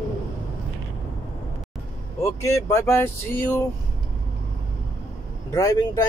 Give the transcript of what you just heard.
Okay, bye bye, see you. Driving time.